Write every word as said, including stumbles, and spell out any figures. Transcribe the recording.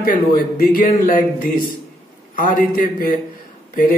આપેલું હોય, began like this, આ રીતે.